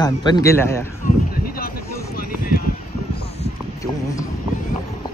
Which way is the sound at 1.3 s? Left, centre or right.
Left.